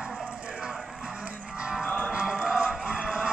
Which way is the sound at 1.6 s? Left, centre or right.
Centre.